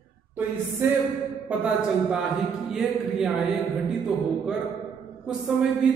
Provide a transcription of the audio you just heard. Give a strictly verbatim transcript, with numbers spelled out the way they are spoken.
तो इससे पता चलता है कि ये क्रियाएं घटित होकर कुछ समय बीत।